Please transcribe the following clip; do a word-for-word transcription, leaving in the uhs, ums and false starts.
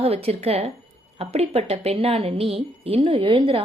வச்சிருக்க. அப்படிப்பட்ட பெண்ணான நீ இன்னும் எழுந்துரா.